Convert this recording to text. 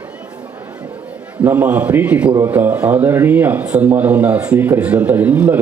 ನಮ್ಮ ಪ್ರೀತಿಪೂರ್ವಕ ಆದರಣೀಯ ಸನ್ಮಾನವನ್ನು ಸ್ವೀಕರಿಸಿದಂಥ ಎಲ್ಲ.